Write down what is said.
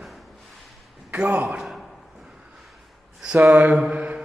God. So.